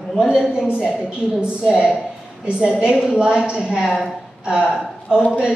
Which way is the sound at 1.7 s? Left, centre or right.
Centre.